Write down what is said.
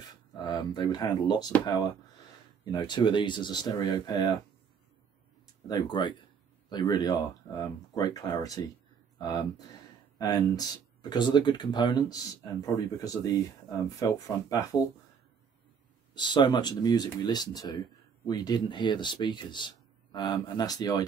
They would handle lots of power. You know, two of these as a stereo pair. They were great. They really are. Great clarity. And because of the good components and probably because of the felt front baffle, so much of the music we listened to, we didn't hear the speakers. And that's the idea.